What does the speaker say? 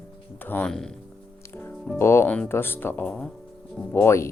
ধন। ব অন্তস্থ অ, বই।